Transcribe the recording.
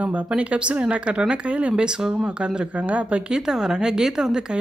அப்போ நீ கேப்சூல் என்ன காட்டுறாங்கன்னா கையில் எம்பை சோகமாக உட்காந்துருக்காங்க. அப்போ கீதா வராங்க. கீதா வந்து கையில்.